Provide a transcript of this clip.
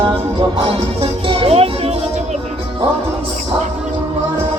어디서.